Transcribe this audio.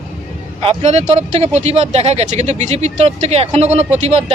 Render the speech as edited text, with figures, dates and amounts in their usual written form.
আপনাদের তরফ থেকে প্রতিবাদ দেখা গেছে, কিন্তু বিজেপির তরফ থেকে এখনও কোনো প্রতিবাদ।